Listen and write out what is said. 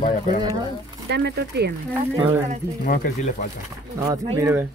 Vaya, espérame. Dame tortilla. No, es que sí le falta. No, sí, mire, ve.